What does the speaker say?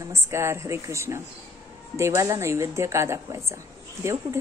नमस्कार, हरे कृष्ण. देवाला नैवेद्य का दाखवायचा? देव कुठे?